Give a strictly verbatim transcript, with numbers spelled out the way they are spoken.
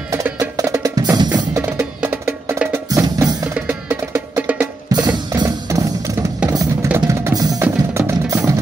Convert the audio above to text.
(no speech)